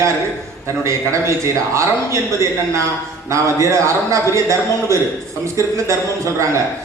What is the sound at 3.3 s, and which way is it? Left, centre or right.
A man's voice, right.